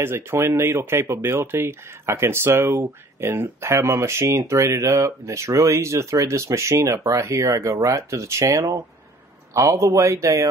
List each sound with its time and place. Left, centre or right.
0.0 s speech: right
2.6 s speech: right
3.2 s speech: right